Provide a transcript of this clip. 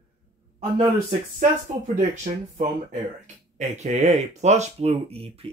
Another successful prediction from Eric, aka Plush Blue EP.